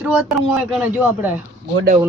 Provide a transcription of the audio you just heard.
મિત્રો, અત્યારે હું કણે જો આપણે ગોડાઉન.